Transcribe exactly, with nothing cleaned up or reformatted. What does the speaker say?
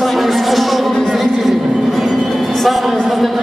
Самые искушенные зрители, самые знатоки.